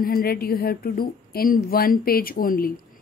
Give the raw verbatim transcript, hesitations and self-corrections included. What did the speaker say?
hundred you have to do in one page only.